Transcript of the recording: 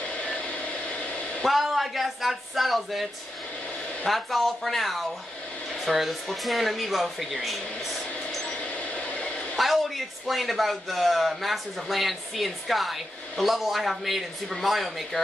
Well, I guess that settles it. That's all for now for the Splatoon Amiibo figurines. I already explained about the Masters of Land, Sea, and Sky, the level I have made in Super Mario Maker.